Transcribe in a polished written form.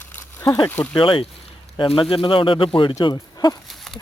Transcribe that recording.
കുട്ടികളെ എണ്ണ ചെന്ന സൗണ്ട് കേട്ട് പേടിച്ചു വന്നു.